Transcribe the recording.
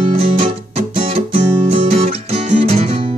(no speech)